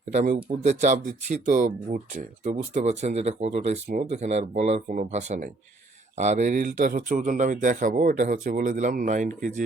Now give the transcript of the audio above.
এটা আমি উপর দিয়ে চাপ দিচ্ছি তো ঘুরছে, তো বুঝতে পারছেন যে এটা কতটা স্মুথ, এখানে আর বলার কোনো ভাষা নেই। আর এই রিলটার হচ্ছে ওজনটা আমি দেখাবো, এটা হচ্ছে বলে দিলাম 9 কেজি।